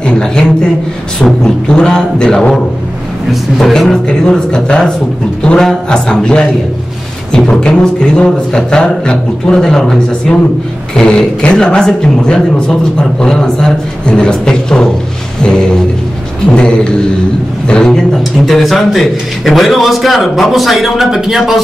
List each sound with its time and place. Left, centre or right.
0.0 s a man's voice: centre
3.3 s a man's voice: centre
7.5 s speech: centre
16.5 s a sound: centre
17.6 s a man's voice: centre